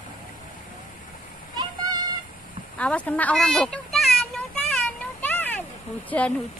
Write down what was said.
Awas kena orang kok. Hujan, hujan.